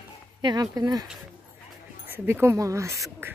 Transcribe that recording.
यहाँ पे ना सभी को मास्क।